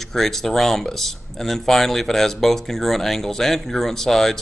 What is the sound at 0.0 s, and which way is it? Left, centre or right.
A man's voice, centre.